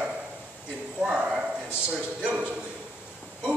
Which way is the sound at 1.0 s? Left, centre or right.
Centre.